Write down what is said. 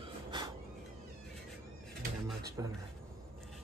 Yeah, much better.